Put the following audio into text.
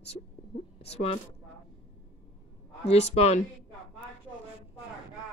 Swamp. Respawn.